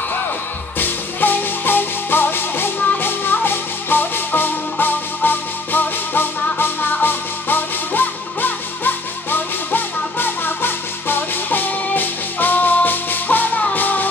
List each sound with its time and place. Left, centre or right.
0.7 s music: left